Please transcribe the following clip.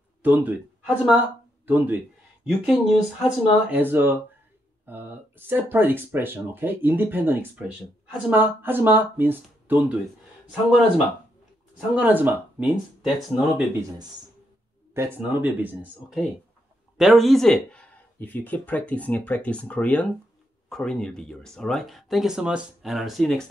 Don't do it. 하지 마. Don't do it. You can use 하지 마 as a separate expression, okay? Independent expression. 하지 마, 하지 마 means don't do it. 상관하지 마. 상관하지 마 means that's none of your business. That's none of your business, okay? Very easy. If you keep practicing and practicing Korean, Korean will be yours, all right? Thank you so much, and I'll see you next time.